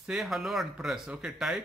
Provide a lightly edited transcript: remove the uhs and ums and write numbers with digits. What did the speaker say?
Say hello and press. Okay, type.